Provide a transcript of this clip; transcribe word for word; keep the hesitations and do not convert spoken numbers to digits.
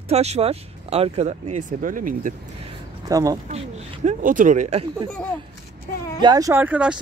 Taş var arkada. Neyse, böyle mi indin? Tamam. Otur oraya. Gel şu arkadaşlar.